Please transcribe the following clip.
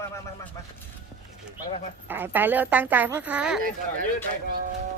มามามามา ไปไปเร็วตังจ่ายพ่อค้า ยืดไป